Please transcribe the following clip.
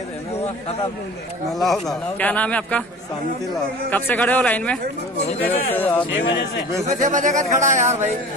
क्या नाम है आपका? कब से खड़े हो लाइन में? 6 बजे का खड़ा है यार भाई।